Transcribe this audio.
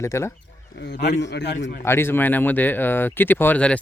त्याला? 2-2.5 महिने. 2.5 महिन्यामध्ये किती फवारे झाले?